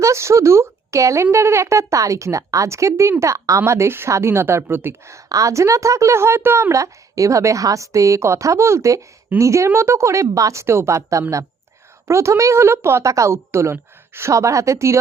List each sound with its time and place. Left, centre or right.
0.0 s a woman's voice: right
3.7 s a woman's voice: right